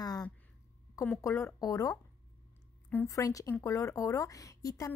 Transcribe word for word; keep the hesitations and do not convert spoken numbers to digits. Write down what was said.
uh, como color oro, un French en color oro, y también.